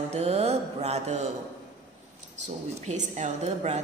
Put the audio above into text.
Elder brother. So we paste elder brother.